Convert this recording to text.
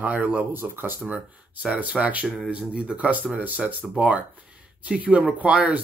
Higher levels of customer satisfaction, and it is indeed the customer that sets the bar. TQM requires